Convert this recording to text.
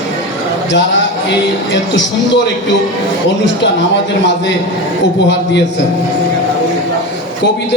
যারা এই এত সুন্দর একটু অনুষ্ঠান আমাদের মাঝে উপহার দিয়েছেন। কবিদের।